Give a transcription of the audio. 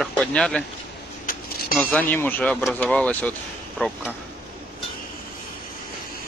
Подняли, но за ним уже образовалась вот пробка.